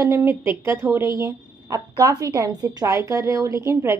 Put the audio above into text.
करने में दिक्कत हो रही है, आप काफ़ी टाइम से ट्राई कर रहे हो लेकिन।